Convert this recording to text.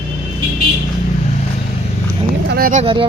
निघालो आता घरी.